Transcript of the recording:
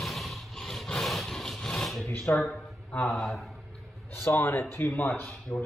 If you start sawing it too much, you'll